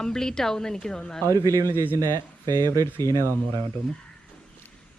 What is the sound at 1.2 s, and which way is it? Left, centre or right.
Speech, left.